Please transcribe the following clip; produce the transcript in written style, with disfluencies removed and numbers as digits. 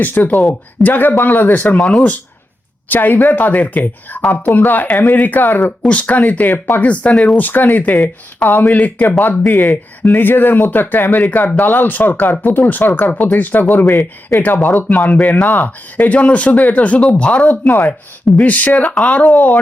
প্রতিষ্ঠিত হোক, যাকে বাংলাদেশের মানুষ চাইবে তাদেরকে। আর তোমরা আমেরিকার উস্কানিতে, পাকিস্তানের উস্কানিতে আওয়ামী লীগকে বাদ দিয়ে নিজেদের মতো একটা আমেরিকার দালাল সরকার, পুতুল সরকার প্রতিষ্ঠা করবে, এটা ভারত মানবে না। এই জন্য এটা শুধু ভারত নয়, বিশ্বের আরও